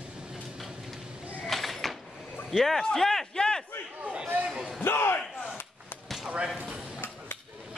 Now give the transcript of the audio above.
Yes, yes, yes! Nice! All right.